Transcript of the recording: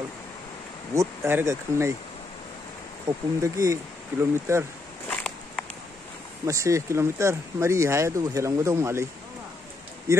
ꯋꯨꯗ ꯍꯥꯏꯔꯒ ꯈꯪꯅꯩ꯫ ꯈꯧꯄꯨꯝꯗꯒꯤ ꯀꯤꯂꯣꯃꯤꯇꯔ, ꯃꯁꯤ ꯀꯤꯂꯣꯃꯤꯇꯔ 4 ꯍꯥꯏ, ꯑꯗꯨꯕꯨ ꯍꯦꯜꯂꯝꯒꯗꯧ ꯃꯥꯜꯂꯤ꯫